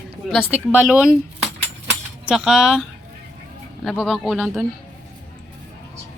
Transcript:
Plastic balloon. Tsaka, ano ba bang kulang dun?